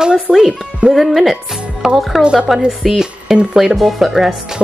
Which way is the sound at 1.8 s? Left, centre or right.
Centre.